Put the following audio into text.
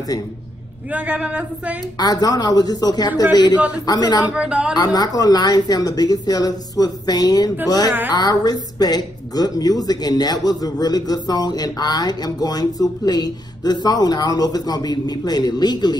10. You ain't got nothing else to say? I don't. I was just so captivated. I mean, I'm not gonna lie and say I'm the biggest Taylor Swift fan, but I respect good music, and that was a really good song, and I am going to play the song. I don't know if it's gonna be me playing it legally.